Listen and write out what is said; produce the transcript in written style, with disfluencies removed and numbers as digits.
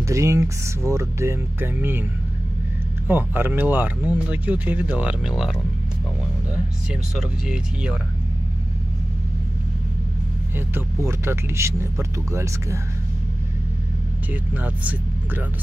Drinks vor dem Kamin. О, Армилар. Ну, такие вот я видал Армилар, он, по-моему, да? 7,49 евро. Это порт отличная, португальская. 19 градусов.